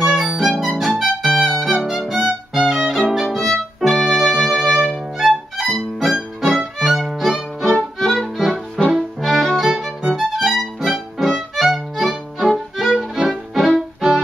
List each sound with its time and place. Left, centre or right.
0.0 s music: centre
2.7 s violin: centre
3.3 s violin: centre
8.0 s music: centre
9.8 s violin: centre
10.1 s music: centre
13.3 s music: centre